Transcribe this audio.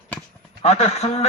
हा तर सुंदर.